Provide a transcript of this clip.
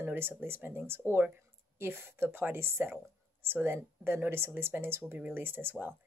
Notice of Lis Pendens, or if the parties settle. So then the notice of Lis Pendens will be released as well.